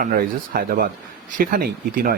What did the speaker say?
Sunrisers Hyderabad. সেখানেই ইতি নয়।